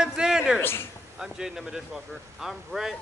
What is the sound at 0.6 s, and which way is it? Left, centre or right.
Speech, left.